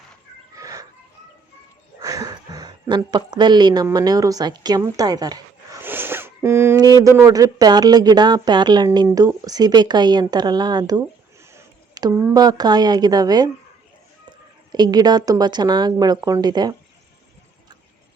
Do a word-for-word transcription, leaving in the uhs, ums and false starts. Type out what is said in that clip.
ನನ್ನ ಪಕ್ಕದಲ್ಲಿ ನಮ್ಮ ಮನೆಯವರು ಸಹ ಕೆಮ್ತಾ ಇದ್ದಾರೆ. ಇದು ನೋಡ್ರಿ ಪ್ಯಾರ್ಲೆ ಗಿಡ, ಪ್ಯಾರ್ಲೆ ಹಣ್ಣಿಂದು ಸೀಬೆಕಾಯಿ ಅಂತಾರಲ್ಲ ಅದು ತುಂಬ ಕಾಯಿ ಆಗಿದ್ದಾವೆ. ಈ ಗಿಡ ತುಂಬ ಚೆನ್ನಾಗಿ ಬೆಳ್ಕೊಂಡಿದೆ.